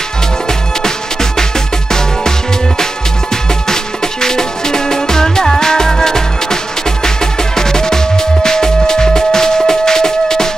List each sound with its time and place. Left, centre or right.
3.6 s music: centre